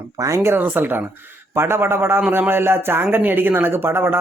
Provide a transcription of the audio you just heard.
ഭയങ്കര റിസൾട്ടാണ്. പട പട പടാന്ന് പറഞ്ഞാൽ നമ്മളെല്ലാം ചാങ്കണ്ണി അടിക്കുന്ന കണക്ക് പട പട.